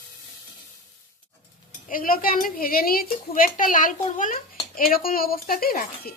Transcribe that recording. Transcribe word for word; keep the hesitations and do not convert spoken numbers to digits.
এগুলোকে আমি ভেজে নিয়েছি, খুব একটা লাল করব না, এরকম অবস্থাতেই রাখছি।